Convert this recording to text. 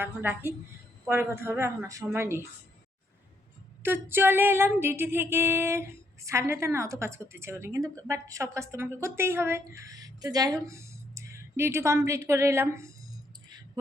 এখন রাখি, পরে কথা হবে, এখন আর সময় নেই। তো চলে এলাম ডিউটি থেকে। সানডেতে না অত কাজ করতে ইচ্ছে করে, কিন্তু বাট সব কাজ তোমাকে করতেই হবে। তো যাই হোক, ডিউটি কমপ্লিট করে এলাম।